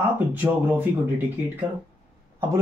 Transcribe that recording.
आप ज्योग्राफी को डेडिकेट करो।